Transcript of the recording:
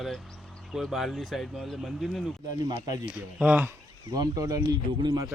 કોઈ બહારની સાઈડમાં, એટલે મંદિરની નુકદાની માતાજી કહેવાય. ગોમટોડાની જોગણી માતા.